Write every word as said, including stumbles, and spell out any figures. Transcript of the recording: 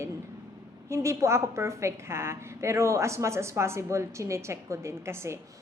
Hindi po ako perfect ha, pero as much as possible, chine-check ko din kasi.